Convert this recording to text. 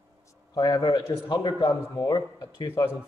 However, at just 100 grams more, at 2,000.